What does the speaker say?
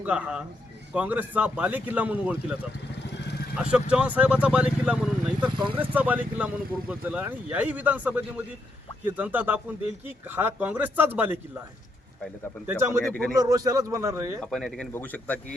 हा काँग्रेसचा बालेकिल्ला म्हणून ओळखला जातो. अशोक चव्हाण साहेबाचा बालेकिल्ला म्हणून नाही, तर काँग्रेसचा बालेकिल्ला म्हणून ओळखला जातो. आणि याही विधानसभेमध्ये ही जनता दाखवून देईल की हा काँग्रेसचाच बालेकिल्ला आहे. पाहिलं तर आपण त्याच्यामध्ये पूर्ण रोष यालाच बनणार आहे. आपण या ठिकाणी बघू शकता की.